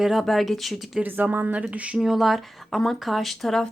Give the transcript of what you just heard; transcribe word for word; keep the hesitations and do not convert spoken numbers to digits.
Beraber geçirdikleri zamanları düşünüyorlar ama karşı taraf.